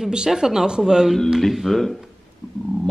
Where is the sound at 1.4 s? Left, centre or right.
Centre.